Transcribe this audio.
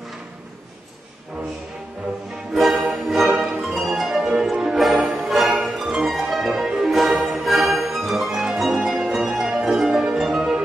(no speech)